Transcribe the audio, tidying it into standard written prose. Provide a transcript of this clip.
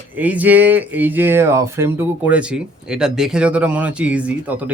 এই যে ফ্রেমটুকু করেছি, এটা দেখে যতটা মনে হচ্ছে ইজি ততটা।